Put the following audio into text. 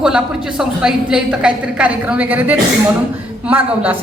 कोल्हापूरची संस्था इथल्या इथं काहीतरी कार्यक्रम वगैरे देतील म्हणून मागवला असेल.